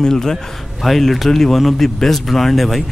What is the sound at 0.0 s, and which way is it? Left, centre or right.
Speech, centre.